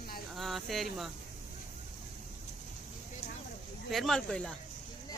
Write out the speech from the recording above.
ஆ சரிம்மா. பெருமாள் கோயிலா?